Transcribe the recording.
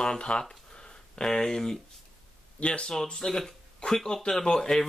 On top. Yeah, so just like a quick update about everything.